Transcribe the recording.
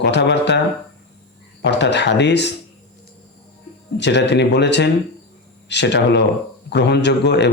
কথাবার্তা অর্থাৎ হাদিস যেটা তিনি বলেছেন সেটা হলো গ্রহণযোগ্য।